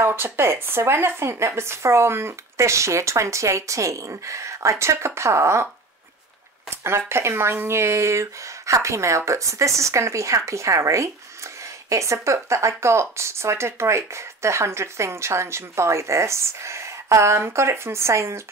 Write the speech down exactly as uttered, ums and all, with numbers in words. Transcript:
To bits. So anything that was from this year, twenty eighteen, I took apart and I've put in my new Happy Mail book. So this is gonna be Happy Harry. It's a book that I got, so I did break the hundred thing challenge and buy this. Um, got it from Sainsbury's.